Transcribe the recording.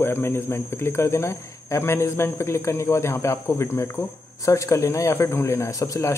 App management पे click कर देना है। ऐप मैनेजमेंट पे क्लिक करने के बाद यहाँ पे आपको विडमेट को सर्च कर लेना है या फिर ढूंढ लेना है। सबसे लास्ट।